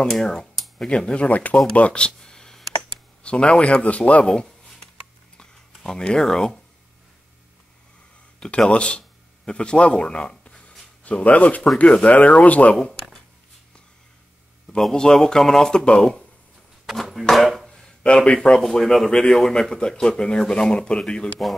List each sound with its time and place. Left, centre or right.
0.1 s speech: centre
0.8 s speech: left
1.8 s a sound: left
3.3 s speech: left
5.7 s a sound: centre
5.9 s speech: centre
8.4 s speech: centre
12.8 s speech: centre
14.8 s speech: centre
16.9 s speech: centre
17.6 s a sound: centre
18.0 s speech: left
18.6 s speech: centre; by 21.5 s left